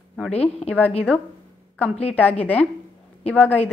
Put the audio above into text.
ನೋಡಿ, ಇವಾಗ ಇದು ಕಂಪ್ಲೀಟ್ ಆಗಿದೆ. ಇವಾಗ.